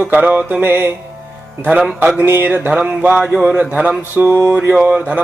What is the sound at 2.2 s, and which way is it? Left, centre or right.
Speech, right.